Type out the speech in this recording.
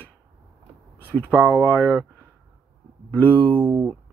Switch power wire, blue.